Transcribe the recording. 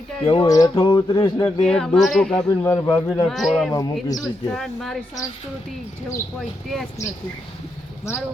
કે હું હેઠો ઉતરીશ ને એટલે એક ડોકું કાપીને મારા ભાભીના ખોળામાં મૂકીશ કે. હિન્દુસ્તાન, મારી સંસ્કૃતિ જેવું કોઈ દેશ નથી મારું.